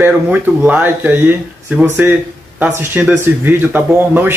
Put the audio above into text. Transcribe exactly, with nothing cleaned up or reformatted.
Espero muito like aí. Se você tá assistindo esse vídeo, tá bom? Não